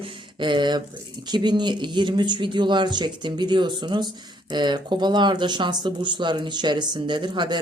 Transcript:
2023 videolar çektim biliyorsunuz. Kovalar da şanslı burçların içerisindedir. Haber.